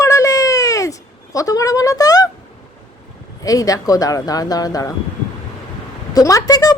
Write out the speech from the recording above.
বড় লেজ, কত বড় বলো তো? এই দেখো, দাঁড়া দাঁড়া দাঁড়া দাঁড়া, তোমার থেকেও।